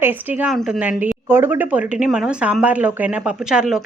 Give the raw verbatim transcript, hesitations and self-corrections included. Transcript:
టేస్టీగా ఉంటుందండి. కోడిగుడ్డు పొరుటిని మనం సాంబార్లోకైనా పప్పుచారులో.